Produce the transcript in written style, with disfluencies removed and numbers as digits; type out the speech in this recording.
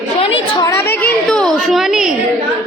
সুহানি ছড়াবে কিন্তু, সুহানি।